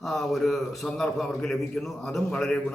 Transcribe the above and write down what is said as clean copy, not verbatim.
ഒരു സന്ദർഭം അവർക്ക് ലഭിക്കുന്നു. അതും വളരെ ഗുണ.